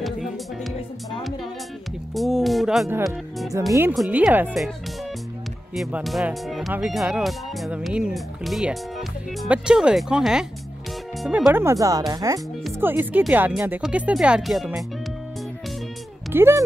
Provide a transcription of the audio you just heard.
ये पूरा घर, ज़मीन खुली है वैसे, ये बन रहा है यहाँ भी घर और यहाँ ज़मीन खुली है। बच्चों को देखो हैं, तुम्हें बड़ा मज़ा आ रहा है। इसको, इसकी तैयारियां देखो, किसने तैयार किया तुम्हें? किरण।